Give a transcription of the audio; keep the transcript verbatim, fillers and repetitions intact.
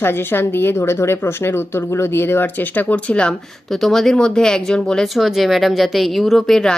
Suggestion দিয়ে ধরে ধরে প্রশ্নের উত্তরগুলো দিয়ে দেওয়ার চেষ্টা করছিলাম। তো তোমাদের মধ্যে একজন বলেছ যে ম্যাডাম, যাতে ইউরোপের।